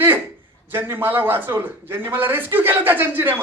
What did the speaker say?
ज्यांनी मला वाचवलं, ज्यांनी मला रेस्क्यू केलं त्या जंजिऱ्यामध्ये.